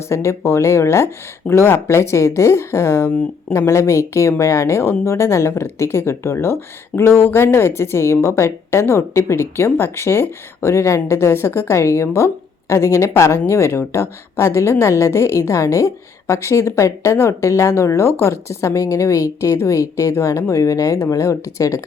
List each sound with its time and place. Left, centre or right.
0.1 s a woman's voice: left